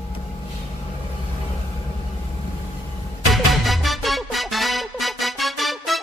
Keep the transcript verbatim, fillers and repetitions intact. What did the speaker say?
(no speech)